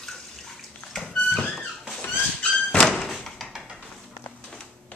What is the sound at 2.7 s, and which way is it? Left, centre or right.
Door, centre.